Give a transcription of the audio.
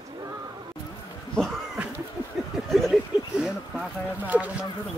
पाखा हेर्न आएको मान्छे त।